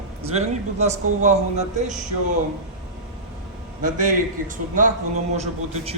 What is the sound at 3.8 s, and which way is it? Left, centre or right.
Speech, right.